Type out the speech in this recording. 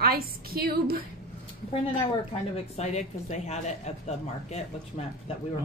Ice cube. Brynn and I were kind of excited because they had it at the market, which meant that we were